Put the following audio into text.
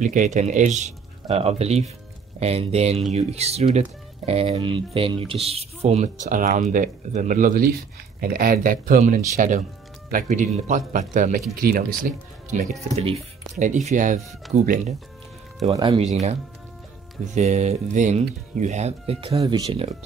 Duplicate an edge of the leaf, and then you extrude it, and then you just form it around the middle of the leaf and add that permanent shadow like we did in the pot, but make it green obviously to make it fit the leaf. And if you have GooBlender, the one I'm using now, then you have a curvature node.